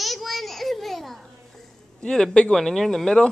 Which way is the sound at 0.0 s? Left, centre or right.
Centre.